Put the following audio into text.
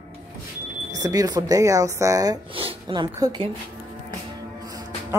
It's a beautiful day outside, and I'm cooking.